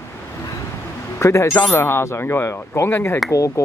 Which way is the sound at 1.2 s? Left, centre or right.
Left.